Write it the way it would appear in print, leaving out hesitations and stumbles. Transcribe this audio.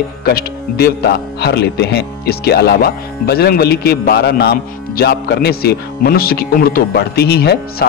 कष्ट देवता हर लेते हैं। इसके अलावा बजरंगबली के 12 नाम जाप करने से मनुष्य की उम्र तो बढ़ती ही है, साथ।